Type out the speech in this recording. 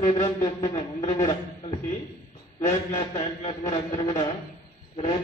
Programme చేసుకుందాం అందరూ కూడా కలిసి, lower class, higher class కూడా అందరూ కూడా గ్రౌండ్.